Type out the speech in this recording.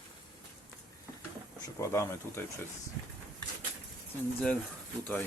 Przekładamy tutaj przez pędzel, tutaj.